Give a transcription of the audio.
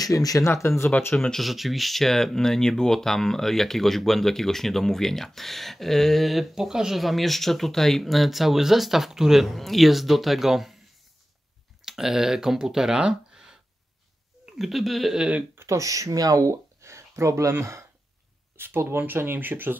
Się na ten, zobaczymy, czy rzeczywiście nie było tam jakiegoś błędu, jakiegoś niedomówienia. Pokażę Wam jeszcze tutaj cały zestaw, który jest do tego komputera. Gdyby ktoś miał problem z podłączeniem się przez